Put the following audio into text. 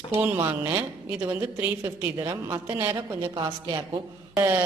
Spoon வாங்கினேன். இது வந்து 350 திரம். மற்ற நேரம் கொஞ்சம் காஸ்ட்லியாக இருக்கும்.